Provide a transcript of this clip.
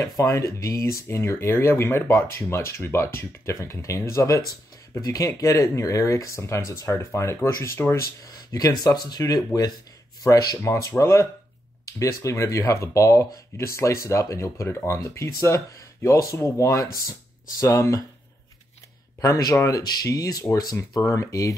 Can't find these in your area. We might have bought too much because we bought two different containers of it. But if you can't get it in your area, because sometimes it's hard to find at grocery stores, you can substitute it with fresh mozzarella. Basically, whenever you have the ball, you just slice it up and you'll put it on the pizza. You also will want some Parmesan cheese or some firm aged.